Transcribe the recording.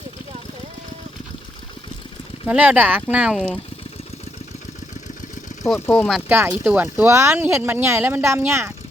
มาแล้วดากเน่า โพดโพมัดก้าอีต่วน ต่วนเฮ็ดมัดใหญ่แล้วมันดำยาก